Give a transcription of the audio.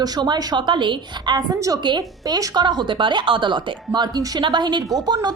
সময় সকালে অ্যাসাঞ্জকে পেশ করা হতে পারে আদালতে। মার্কিন সেনাবাহিনীর গোপন।